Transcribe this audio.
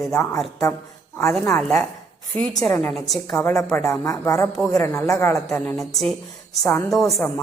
தான் அர்த்தம். அதனால் ஃப்யூச்சரை நினச்சி கவலைப்படாமல் வரப்போகிற நல்ல காலத்தை நினச்சி சந்தோஷமாக.